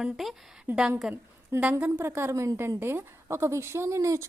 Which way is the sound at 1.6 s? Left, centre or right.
Centre.